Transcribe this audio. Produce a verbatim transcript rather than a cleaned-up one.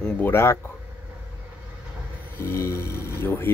Um buraco e o rio.